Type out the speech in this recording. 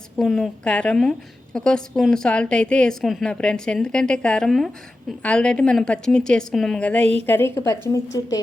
Spoon కారము, ఒక spoon salt అయితే వేసుకుంటున్నా ఫ్రెండ్స్. ఎందుకంటే కారము ఆల్రెడీ మనం పచ్చిమిర్చి వేసుకున్నాము కదా, ఈ కర్రీకి పచ్చిమిర్చి.